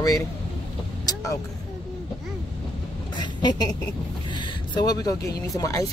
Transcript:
Ready? Okay. So what we gonna get? You need some more ice